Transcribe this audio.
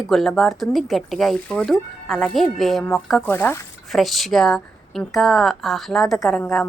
గుల్లబారుతుంది, గట్టిగా అయిపోదు. అలాగే మొక్క కూడా ఫ్రెష్గా ఇంకా ఆహ్లాదకరంగా.